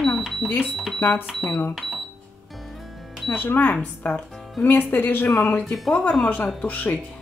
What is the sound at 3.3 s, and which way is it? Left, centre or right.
A woman's voice, left.